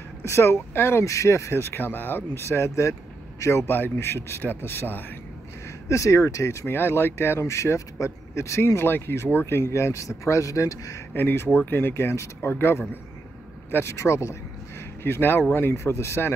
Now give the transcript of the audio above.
So Adam Schiff has come out and said that Joe Biden should step aside. This irritates me. I liked Adam Schiff, but it seems like he's working against the president and he's working against our government. That's troubling. He's now running for the Senate.